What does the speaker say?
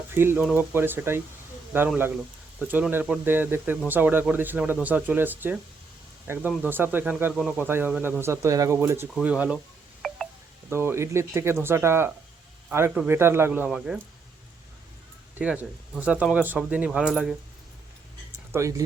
Feel অনুভব করে, সেটাই দারুণ লাগলো। তো চলুন এরপর দেখতে ধোসা অর্ডার করে দিয়েছিলাম, এটা ধোসা চলে এসছে। একদম ধোসা তো এখানকার কোনো কথাই হবে না, ধোসা তো এর আগেও বলেছি খুবই ভালো। তো ইডলির থেকে ধোসাটা আর একটু বেটার লাগলো আমাকে, ঠিক আছে। ধোসা তো আমাকে সব দিনই ভালো লাগে, তো ইডলি।